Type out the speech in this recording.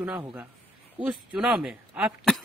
चुनाव होगा, उस चुनाव में आप किस